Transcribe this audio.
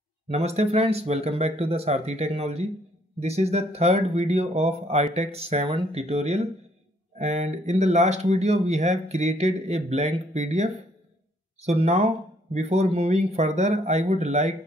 Namaste friends, welcome back to the Sarthy Technology. This is the third video of iText 7 tutorial, and in the last video we have created a blank PDF. So now before moving further, I would like